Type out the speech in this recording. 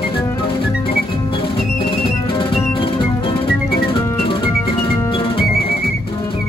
(no speech)